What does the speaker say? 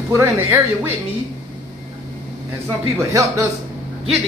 Put her in the area with me, and some people helped us get.